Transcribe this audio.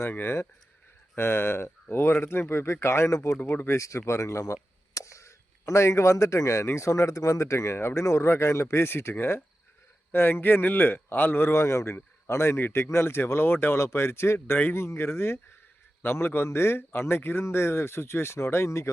ஒவ்வொரு இடத்துலையும் போய் போய் காயினை போட்டு போட்டு பேசிட்டு இருப்பாருங்களாமா. அண்ணா இங்கே வந்துட்டேங்க, நீங்கள் சொன்ன இடத்துக்கு வந்துட்டேங்க அப்படின்னு 1 ரூபா காயினில் பேசிட்டுங்க, இங்கேயே நில்லு ஆள் வருவாங்க அப்படின்னு. ஆனால் இன்றைக்கி டெக்னாலஜி எவ்வளவோ டெவலப் ஆயிடுச்சு. டிரைவிங்கிறது நம்மளுக்கு வந்து அன்னைக்கு இருந்த சுச்சுவேஷனோட இன்றைக்கி.